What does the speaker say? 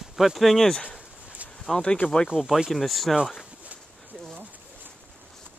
But thing is, I don't think a bike will bike in this snow. It will.